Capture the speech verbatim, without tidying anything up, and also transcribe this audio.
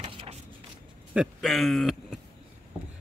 Boom.